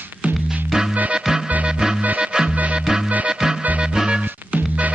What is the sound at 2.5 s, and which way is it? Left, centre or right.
Music, right.